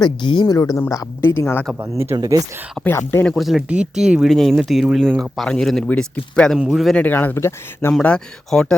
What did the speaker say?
ഗെയിമിലോട്ട് നമ്മുടെ അപ്ഡേറ്റിങ്ങുകളൊക്കെ വന്നിട്ടുണ്ട് ഗൈസ്. അപ്പോൾ ഈ അപ്ഡേറ്റിനെ കുറിച്ചുള്ള ഡീറ്റെയിൽ വീഡിയോ ഞാൻ ഇന്നത്തെ ഈ വീഡിയോയിൽ നിങ്ങൾക്ക് പറഞ്ഞു തരുന്നുണ്ട്. വീഡിയോ സ്കിപ്പ് ചെയ്യാതെ മുഴുവനായിട്ട് കാണാൻ പറ്റുക. നമ്മുടെ ഹോട്ട്.